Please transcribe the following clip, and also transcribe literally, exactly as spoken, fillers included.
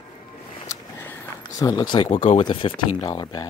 So it looks like we'll go with a fifteen dollar bag.